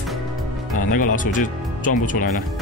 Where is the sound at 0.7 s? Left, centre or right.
Centre.